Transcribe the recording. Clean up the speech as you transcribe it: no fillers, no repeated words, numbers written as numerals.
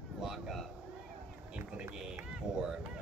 Blocka in for the game for